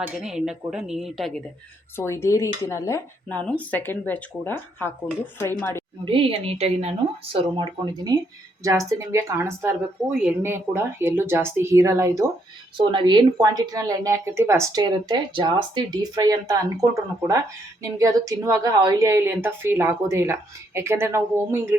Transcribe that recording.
ಹಾಗೆಯೇ ಎಣ್ಣೆ ಕೂಡ ನೀಟಾಗಿದೆ. ಸೊ ಇದೇ ರೀತಿಯಲ್ಲೇ ನಾನು ಸೆಕೆಂಡ್ ಬ್ಯಾಚ್ ಕೂಡ ಹಾಕ್ಕೊಂಡು ಫ್ರೈ ಮಾಡಿ ನೋಡಿ, ಈಗ ನೀಟಾಗಿ ನಾನು ಸರ್ವ್ ಮಾಡ್ಕೊಂಡಿದ್ದೀನಿ. ಜಾಸ್ತಿ ನಿಮಗೆ ಕಾಣಿಸ್ತಾ ಇರಬೇಕು, ಎಣ್ಣೆ ಕೂಡ ಎಲ್ಲೂ ಜಾಸ್ತಿ ಹೀರಲ್ಲ ಇದು. ಸೊ ನಾವು ಏನು ಕ್ವಾಂಟಿಟಿನಲ್ಲಿ ಎಣ್ಣೆ ಹಾಕಿರ್ತೀವಿ ಅಷ್ಟೇ ಇರುತ್ತೆ. ಜಾಸ್ತಿ ಡೀಪ್ ಫ್ರೈ ಅಂತ ಅಂದ್ಕೊಂಡ್ರು ಕೂಡ ನಿಮಗೆ ಅದು ತಿನ್ನುವಾಗ ಆಯ್ಲಿ ಆಯ್ಲಿ ಅಂತ ಫೀಲ್ ಆಗೋದೇ ಇಲ್ಲ. ಯಾಕೆಂದರೆ ನಾವು ಹೋಮ್.